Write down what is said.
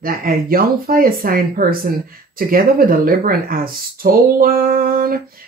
That a young fire sign person together with a Libran has stolen.